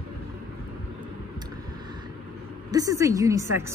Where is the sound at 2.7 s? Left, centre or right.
Centre.